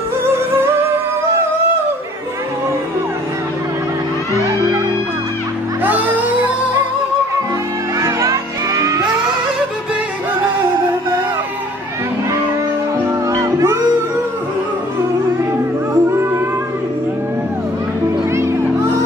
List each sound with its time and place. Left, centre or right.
5.9 s music: right
8.0 s music: right
13.3 s music: right
16.0 s music: right
18.3 s music: right